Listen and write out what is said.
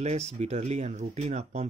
Bitterly and routine of pump.